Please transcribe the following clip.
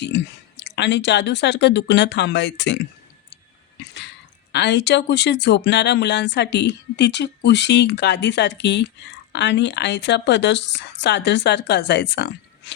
आणि जादूसारखं दुखणं थांबायचे. आईच्या कुशीत झोपणाऱ्या मुलांसाठी तिची कुशी गादीसारखी आणि आईचा पदर चादरीसारखा असायचा.